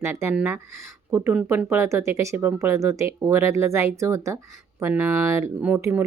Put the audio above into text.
ना, त्यांना कुठून पण पळत होते, कसे पण पळत होते. वरदला जायचं होतं, पण मोठी मुलं.